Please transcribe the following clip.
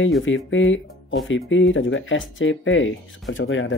UVP, OVP, dan juga SCP. Seperti contoh yang ada